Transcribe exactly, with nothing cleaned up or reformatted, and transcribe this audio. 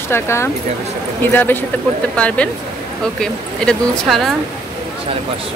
টাকা, হিজাবের সাথে পরতে পারবেন। ওকে, এটা দুল ছাড়া সাড়ে পাঁচশো।